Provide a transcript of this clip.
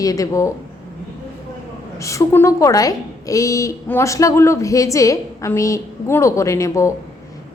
দিয়ে দেব। শুকনো কড়ায় এই মশলাগুলো ভেজে আমি গুঁড়ো করে নেব।